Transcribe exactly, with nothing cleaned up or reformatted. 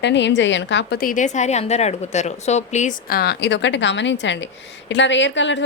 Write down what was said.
ఏం చేయను. కాకపోతే ఇదే శారీ అందరు అడుగుతారు. సో ప్లీజ్ ఇది ఒకటి గమనించండి. ఇట్లా రేర్ కలర్స్.